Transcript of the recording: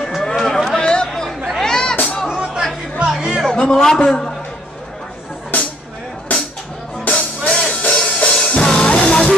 Puta que pariu! Vamos lá, banda.